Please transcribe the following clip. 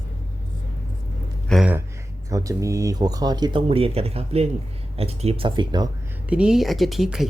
เราจะมีหัวข้อที่ต้องเรียนกันนะครับ เรื่อง adjective suffix เนาะทีนี้ adjective ขย